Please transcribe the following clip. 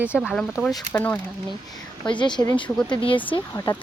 দিয়েছে, ভালো মতো করে শুকানো হয়নি। ওই যে সেদিন শুকোতে দিয়েছি, হঠাৎ।